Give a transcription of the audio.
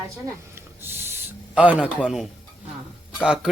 છે ને. આ નાખવાનું. હા. કાકડી.